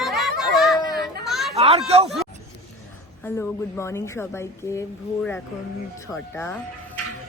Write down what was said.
আর কেউ। Hello, good morning সবাইকে। ভোর এখন 6টা।